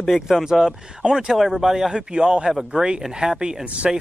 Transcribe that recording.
Big thumbs up. I want to tell everybody I hope you all have a great and happy and safe